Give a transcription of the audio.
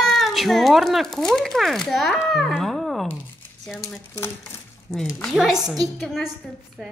Чорна кулька? Так. Вау. Чорна кулька. Йой, Нічого собі. скільки в нас тут це.